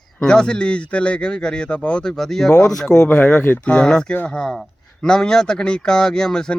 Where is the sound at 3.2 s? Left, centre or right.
Left.